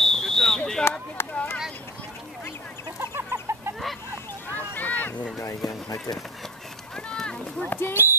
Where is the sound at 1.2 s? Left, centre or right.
Left.